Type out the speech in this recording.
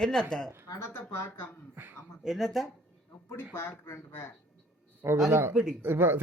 என்னத்த? படத்தை பார்க்காம. என்னத்த? எப்படி பார்க்குறேன். ஓகே. அது இப்படி. இப்போ.